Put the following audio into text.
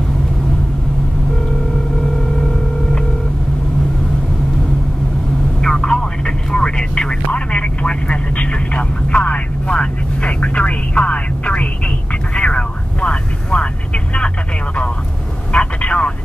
Your call has been forwarded to an automatic voice message system. 516353801 1 is not available. At the tone,